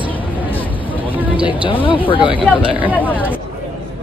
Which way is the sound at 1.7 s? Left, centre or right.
Centre.